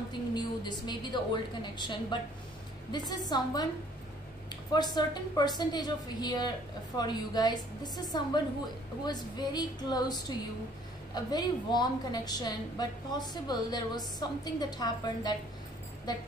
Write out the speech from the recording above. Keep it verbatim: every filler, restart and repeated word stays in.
New, this may be the old connection, but this is someone for certain percentage of here for you guys, this is someone who who is very close to you, a very warm connection, but possible there was something that happened that that.